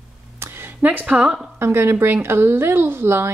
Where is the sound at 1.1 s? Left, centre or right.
Centre.